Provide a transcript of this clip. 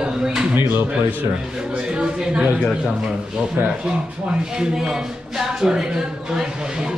Neat little place here. You guys gotta come Wolfpack. And then that's what it looked like.